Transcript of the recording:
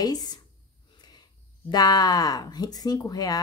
Dá R$ 5.